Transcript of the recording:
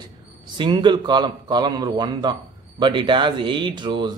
Single column, column number 1 தான், but it has 8 rows.